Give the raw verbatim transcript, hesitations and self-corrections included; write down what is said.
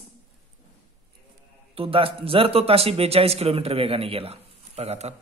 तो जर तो ताशी बेचाळीस किलोमीटर वेगाने गेला, बघा आता.